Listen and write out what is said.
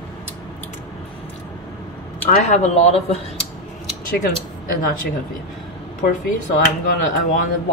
I have a lot of chicken, not chicken feet, pork feet, so I want to